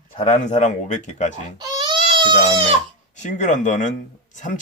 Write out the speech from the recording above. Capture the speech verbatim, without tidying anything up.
잘하는 사람 오백 개까지. 그 다음에 싱글 언더는